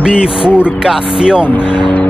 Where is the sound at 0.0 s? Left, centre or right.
Centre.